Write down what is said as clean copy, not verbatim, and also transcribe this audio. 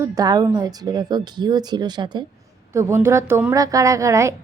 দারুণ হয়েছিল। দেখো ঘিও ছিল সাথে। তো বন্ধুরা, তোমরা কারা কারা